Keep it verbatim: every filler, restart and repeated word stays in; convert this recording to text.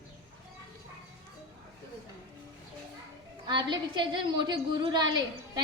आपल्यापेक्षा जर मोठे गुरु राहिले.